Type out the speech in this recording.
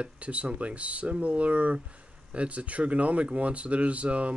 To something similar. It's a trigonomic one, so there's